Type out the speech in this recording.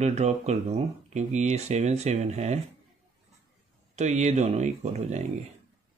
Drop कर दूं, क्योंकि ये 7 7 है, तो ये दोनों इक्वल हो जाएंगे।